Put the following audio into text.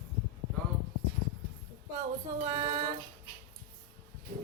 형. 오빠 어서 와.